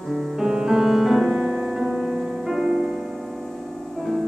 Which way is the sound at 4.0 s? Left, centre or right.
Centre.